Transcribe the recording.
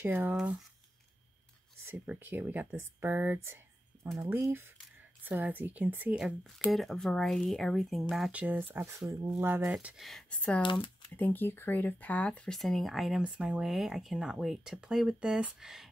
Chill. Super cute. We got this birds on a leaf. So as you can see, a good variety. Everything matches. Absolutely love it. So thank you, Creative Path, for sending items my way. I cannot wait to play with this.